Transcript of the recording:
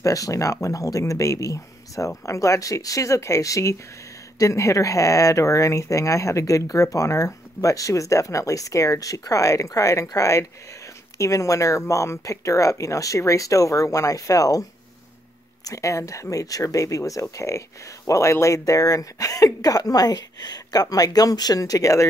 Especially not when holding the baby. So I'm glad she's okay. She didn't hit her head or anything. I had a good grip on her, but she was definitely scared. She cried and cried and cried. Even when her mom picked her up, you know, she raced over when I fell and made sure baby was okay while I laid there and got my gumption together.